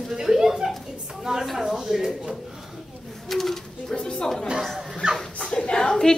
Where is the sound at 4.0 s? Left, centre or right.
Left.